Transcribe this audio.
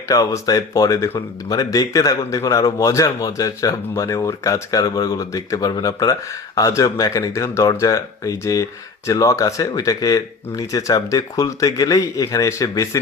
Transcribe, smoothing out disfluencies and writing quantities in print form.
একটা অবস্থা। এরপরে দেখুন, মানে দেখতে থাকুন, দেখুন আরো মজার মজার সব মানে ওর কাজ কারবারগুলো দেখতে পারবেন আপনারা। আজব মেকানিক। দেখুন দরজা, এই যে যে লক আছে ওইটাকে নিচে চাপ দিয়ে খুলতে গেলেই এখানে এসে বেসিন।